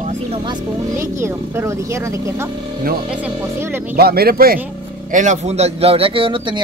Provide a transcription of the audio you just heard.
Así nomás con un líquido, pero dijeron de que no. No. Es imposible, mi Va, mire pues, ¿Sí? En la fundación, la verdad que yo no tenía.